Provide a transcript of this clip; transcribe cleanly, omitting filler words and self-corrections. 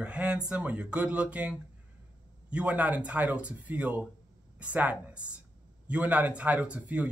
Handsome or you're good looking, you are not entitled to feel sadness. You are not entitled to feel